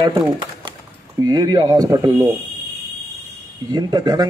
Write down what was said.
పాటు ఏరియా హాస్పిటల్లో ఇంత ఘనంగా.